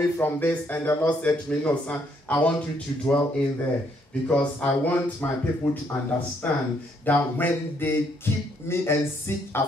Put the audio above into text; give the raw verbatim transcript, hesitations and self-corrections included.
From this, and the Lord said to me, "No, son, I want you to dwell in there because I want my people to understand that when they keep me and seek.